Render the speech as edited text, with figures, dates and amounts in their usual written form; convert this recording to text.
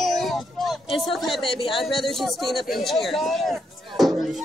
It's okay, baby. I'd rather just stand up and cheer.